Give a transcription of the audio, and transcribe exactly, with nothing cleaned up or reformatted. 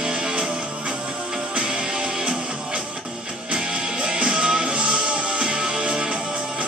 (no speech)